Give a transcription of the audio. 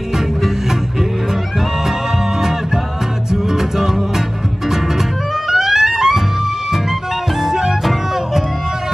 Et encore pas tout le temps. Monsieur.